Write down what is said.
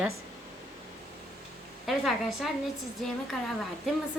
Evet arkadaşlar, ne çizeceğime karar verdim.